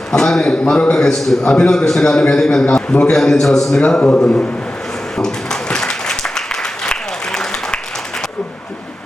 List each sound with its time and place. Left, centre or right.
0.1 s a man's voice: centre
3.8 s a man's voice: centre
5.1 s applause: centre